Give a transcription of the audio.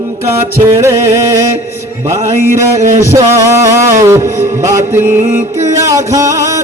ছেড়ে বাইরে এসো, বাতিলকে আঘাত।